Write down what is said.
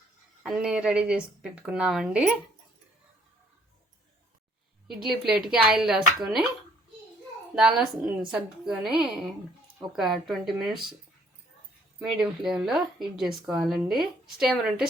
అన్నీ రెడీ చేసి పెట్టుకున్నామండి. ఇడ్లీ ప్లేట్కి ఆయిల్ రాసుకొని దానిలో సర్దుకొని ఒక 20 మినిట్స్ మీడియం ఫ్లేమ్లో హీట్ చేసుకోవాలండి. స్టీమర్ ఉంటే.